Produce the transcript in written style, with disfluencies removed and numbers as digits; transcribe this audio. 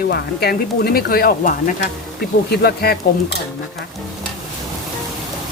หวานแกงพี่ปูนี่ไม่เคยออกหวานนะคะ พี่ปูคิดว่าแค่กลมกล่อมนะคะ